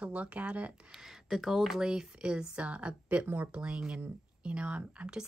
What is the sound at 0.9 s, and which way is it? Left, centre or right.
A woman's voice, centre.